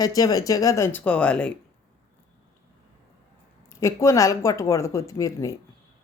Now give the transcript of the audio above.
కచ్చే పచ్చేగా దంచుకోవాలి. ఎక్కువ నలగొట్టకూడదు కొత్తిమీరని.